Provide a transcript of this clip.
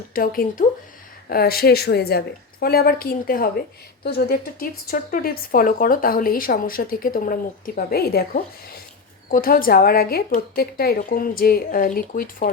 ওষুধটাও কিন্তু শেষ হয়ে যাবে, ফলে আবার কিনতে হবে। তো যদি একটা টিপস, ছোট্ট টিপস ফলো করো, তাহলে এই সমস্যা থেকে তোমরা মুক্তি পাবে। এই দেখো, কোথাও যাওয়ার আগে প্রত্যেকটা এরকম যে লিকুইড।